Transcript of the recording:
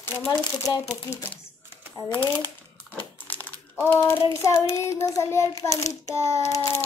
Lo malo es que trae poquitas. A ver. Oh, Rexauris, no salió el pandita.